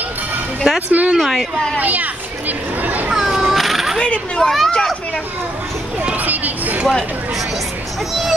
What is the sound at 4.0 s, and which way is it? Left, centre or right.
Children playing, centre.